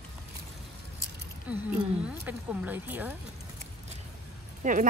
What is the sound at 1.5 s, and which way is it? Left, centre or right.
Speech, centre.